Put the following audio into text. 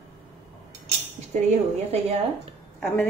इस तरह ये हो गया तैयार। अब मैंने।